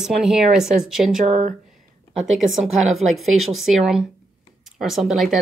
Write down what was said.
This one here, it says ginger. I think it's some kind of like facial serum or something like that.